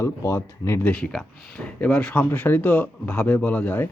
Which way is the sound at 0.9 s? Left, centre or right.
Centre.